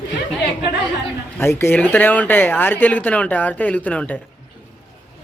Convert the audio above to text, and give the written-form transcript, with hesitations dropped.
అవి వెలుగుతూనే ఉంటాయి, ఆరితే వెలుగుతూనే ఉంటాయి, ఆరితే వెలుగుతూనే ఉంటాయి.